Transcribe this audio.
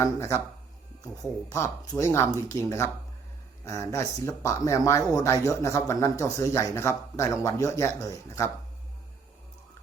นั้นนะครับโอ้โหภาพสวยงามจริงๆนะครับ ได้ศิลปะแม่ไม้โอ้ได้เยอะนะครับ วันนั้นเจ้าเสือใหญ่นะครับ ได้รางวัลเยอะแยะเลยนะครับ